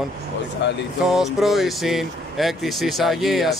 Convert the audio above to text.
Ως αληθώς πρώησιν, έκτισης Αγίας.